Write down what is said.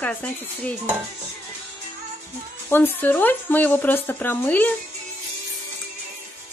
Знаете, средняя. Он сырой, мы его просто промыли.